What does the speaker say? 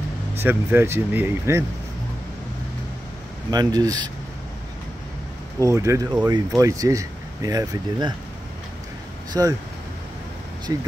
7:30 in the evening. Amanda's ordered or invited me out for dinner. So she'd